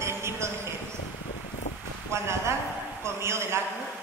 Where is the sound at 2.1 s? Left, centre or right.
Right.